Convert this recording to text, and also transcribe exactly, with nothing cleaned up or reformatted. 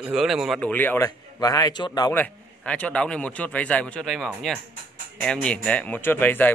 Hướng này, một mặt đủ liệu này và hai chốt đóng này, hai chốt đóng này, một chốt váy dày, một chốt váy mỏng nhá. Em nhìn đấy, một chốt váy dày.